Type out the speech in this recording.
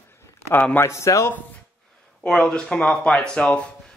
myself, or it'll just come off by itself.